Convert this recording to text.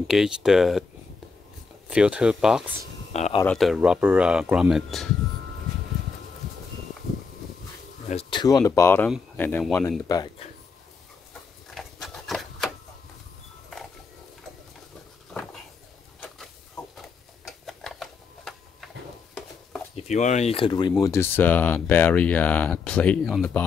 Engage the filter box out of the rubber grommet. There's two on the bottom and then one in the back. If you want, you could remove this battery plate on the bottom.